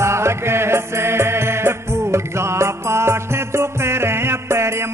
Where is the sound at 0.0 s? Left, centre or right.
Right.